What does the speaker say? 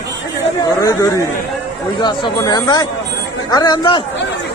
ধরে ধরি ওই যে আসো কোন ভাই, আরে ভাই।